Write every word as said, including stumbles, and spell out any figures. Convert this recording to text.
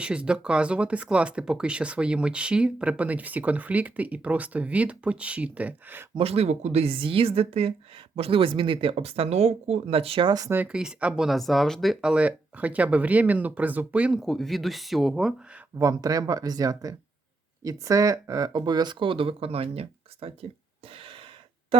Щось доказувати, скласти поки що свої мечі, припинити всі конфлікти і просто відпочити. Можливо, кудись з'їздити, можливо, змінити обстановку на час на якийсь або назавжди, але хоча б временну призупинку від усього вам треба взяти. І це е, обов'язково до виконання, кстати.